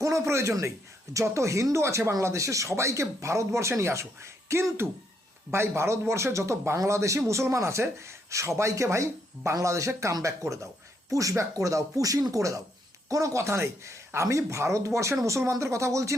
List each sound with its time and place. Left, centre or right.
0.0 s a man's voice: right